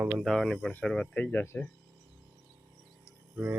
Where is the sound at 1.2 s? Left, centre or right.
Left.